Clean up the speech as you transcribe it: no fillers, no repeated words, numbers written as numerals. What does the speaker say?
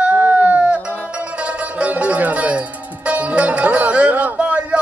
صحیح گل اے۔ ایہہ ربا۔